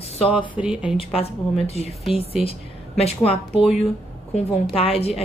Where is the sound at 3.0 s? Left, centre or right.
Left.